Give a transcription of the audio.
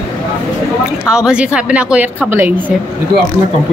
পাও ভাজি খাই পিনে আকৌ ইয়াত খাবলৈ আহিছে। এইটো আপোনাৰ।